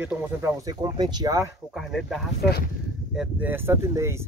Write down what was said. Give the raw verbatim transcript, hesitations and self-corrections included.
Eu estou mostrando para você como pentear o carneiro da raça é, é, Santa Inês.